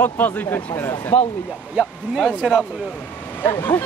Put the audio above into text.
Çok fazla yukarı çıkar abi sen. Vallahi yapma. Ya dinle Ben seni hatırlıyorum.